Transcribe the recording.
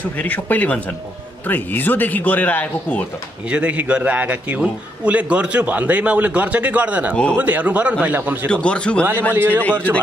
फेरि सबैले भन्छन्, तर हिजोदेखि गरेर आएको को हो त? हिजोदेखि गरेर आएका के हुन्? उसले गर्छु भन्दैमा उसले गर्छ कि गर्दैन त्यो पनि हेर्नु पर्यो नि पहिला, कमसेकम। त्यो गर्छु। उहाँले मैले यो गर्छु।